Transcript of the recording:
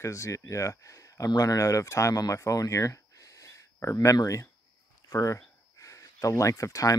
Because, yeah, I'm running out of time on my phone here, or memory, for the length of time.